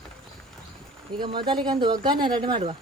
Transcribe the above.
ಈಗ ಮೊದಲಿಗೆ ಒಂದು ಒಗ್ಗರಣೆ ರೆಡಿ ಮಾಡುವ.